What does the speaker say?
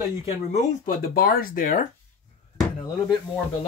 That you can remove, but the bar's there and a little bit more below.